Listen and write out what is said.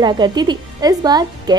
करती थी। इस बार।